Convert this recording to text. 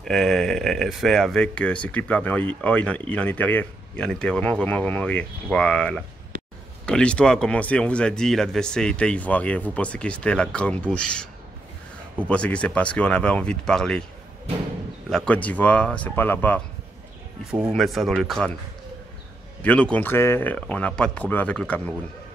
Fait avec ce clip-là. Mais oh, il n'en était rien. Il n'en était vraiment, vraiment, vraiment rien. Voilà. Quand l'histoire a commencé, on vous a dit l'adversaire était ivoirien. Vous pensez que c'était la grande bouche. Vous pensez que c'est parce qu'on avait envie de parler. La Côte d'Ivoire, c'est pas là-bas. Il faut vous mettre ça dans le crâne. Bien au contraire, on n'a pas de problème avec le Cameroun.